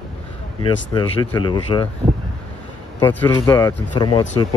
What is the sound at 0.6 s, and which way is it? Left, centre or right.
Speech, centre.